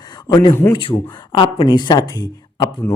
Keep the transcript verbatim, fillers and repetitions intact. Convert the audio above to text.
અને હું છું આપની સાથે આપનો.